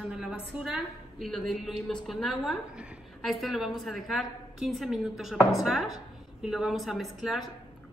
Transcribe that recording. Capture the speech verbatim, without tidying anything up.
La basura y lo diluimos con agua. A este lo vamos a dejar quince minutos reposar y lo vamos a mezclar.